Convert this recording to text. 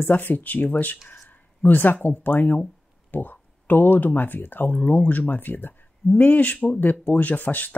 Afetivas nos acompanham por toda uma vida, ao longo de uma vida, mesmo depois de